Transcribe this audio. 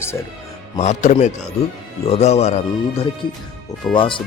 మాత్రమే కాదు, యూదావారందరికీ ఉపవాస.